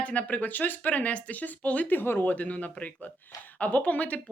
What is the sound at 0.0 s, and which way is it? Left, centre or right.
Speech, left.